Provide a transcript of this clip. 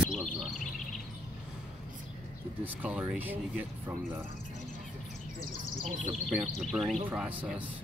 Of the discoloration you get from the burning process.